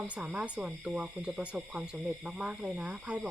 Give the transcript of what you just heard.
ความสามารถส่วนตัวคุณจะประสบความสำเร็จมากๆเลยนะไพ่บอก